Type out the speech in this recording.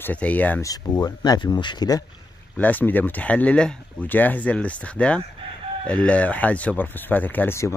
5 أيام، أسبوع، ما في مشكلة. الأسمدة متحللة وجاهزة للاستخدام. أحادي سوبر فوسفات الكالسيوم.